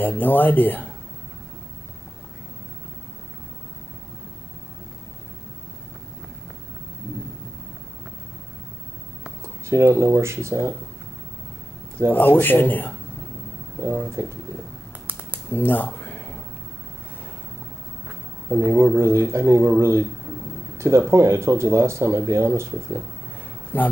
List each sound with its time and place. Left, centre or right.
0.0 s speech: left
9.7 s speech: right
12.1 s speech: left
13.7 s speech: right
15.0 s finger snapping: right
15.5 s a sound: left
18.5 s speech: right
20.7 s a sound: right
21.1 s speech: right
23.7 s speech: left